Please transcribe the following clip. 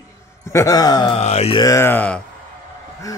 Yeah.